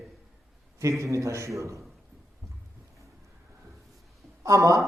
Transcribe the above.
fikrini taşıyordu. Ama